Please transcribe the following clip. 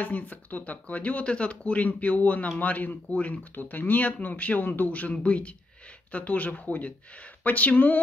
Разница, кто-то кладет этот корень пиона, марьин корень, кто-то нет, но вообще он должен быть. Это тоже входит. Почему?